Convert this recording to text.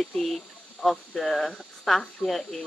Of the staff here in.